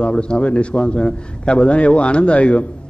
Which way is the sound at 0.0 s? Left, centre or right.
Left.